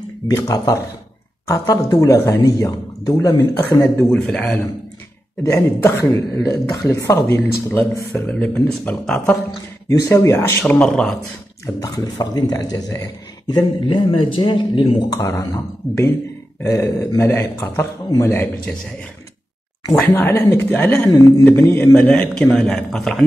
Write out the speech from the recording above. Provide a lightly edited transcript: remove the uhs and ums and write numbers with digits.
بقطر. قطر دولة غنية، دولة من أغنى الدول في العالم. يعني الدخل الفردي بالنسبة لقطر يساوي 10 مرات الدخل الفردي نتاع الجزائر. إذا لا مجال للمقارنة بين ملاعب قطر وملاعب الجزائر. وحنا علاه نبني ملاعب كما ملاعب قطر؟